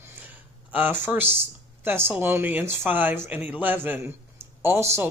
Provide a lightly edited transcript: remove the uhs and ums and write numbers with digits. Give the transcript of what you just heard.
1 Thessalonians 5:11 also